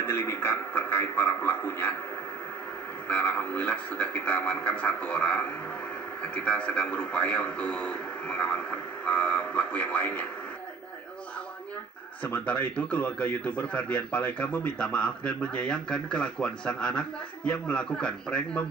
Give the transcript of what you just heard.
Penyelidikan terkait para pelakunya. Nah, alhamdulillah sudah kita amankan satu orang. Kita sedang berupaya untuk mengamankan pelaku yang lainnya. Sementara itu, keluarga YouTuber Ferdian Paleka meminta maaf dan menyayangkan kelakuan sang anak yang melakukan prank.